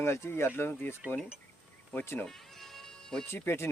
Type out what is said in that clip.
కలిసి ఈ అడ్లను తీసుకొని వచ్చినాం. వచ్చి పెట్టినాం.